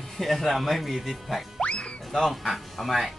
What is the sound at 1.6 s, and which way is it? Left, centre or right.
Music, left.